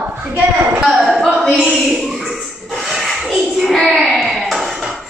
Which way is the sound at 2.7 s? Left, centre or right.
Centre.